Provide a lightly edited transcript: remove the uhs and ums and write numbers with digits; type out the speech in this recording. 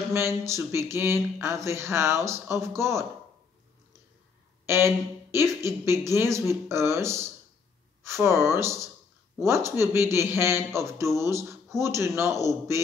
Judgment to begin at the house of God. And if it begins with us first, what will be the end of those who do not obey?